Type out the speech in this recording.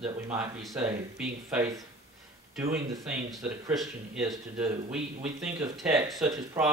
that we might be saved, being faith, doing the things that a Christian is to do. We think of texts such as